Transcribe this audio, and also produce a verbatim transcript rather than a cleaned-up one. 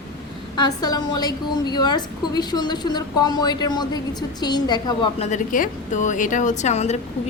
আসসালামু আলাইকুম ভিউয়ার্স, খুবই সুন্দর সুন্দর কম ওয়েটের মধ্যে কিছু চেইন দেখাবো আপনাদেরকে। তো এটা হচ্ছে আমাদের খুবই।